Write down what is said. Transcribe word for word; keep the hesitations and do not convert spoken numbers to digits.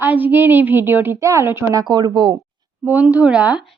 আজকের এই ভিডিওটিতে আলোচনা করব। বন্ধুরা।